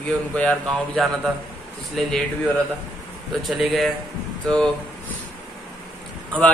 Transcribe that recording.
उनको यार गांव भी जाना था, इसलिए लेट भी हो रहा था, तो चले गए। तो अब।